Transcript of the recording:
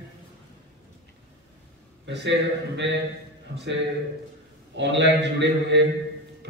वैसे हमें हमसे ऑनलाइन जुड़े हुए।